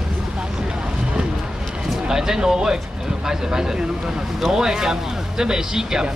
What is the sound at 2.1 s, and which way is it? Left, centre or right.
Speech, centre.